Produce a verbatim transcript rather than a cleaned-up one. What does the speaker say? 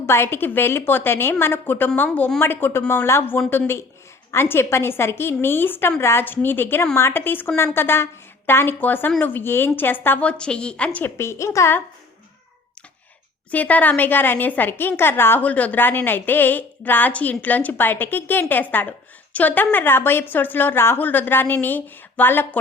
బయటికి వెళ్ళిపోతేనే మన కుటుంబం ఉమ్మడి కుటుంబంలా ఉంటుంది అని చెప్పనేసరికి, నీ ఇష్టం రాజ్, నీ దగ్గర మాట తీసుకున్నాను కదా, దానికోసం నువ్వు ఏం చేస్తావో చెయ్యి అని చెప్పి ఇంకా సీతారామయ్య గారు అనేసరికి ఇంకా రాహుల్ రుద్రాణినైతే రాజు ఇంట్లోంచి బయటకి గెంటేస్తాడు. చూద్దాం మరి రాబోయే ఎపిసోడ్స్లో రాహుల్ రుద్రాణిని వాళ్ళ.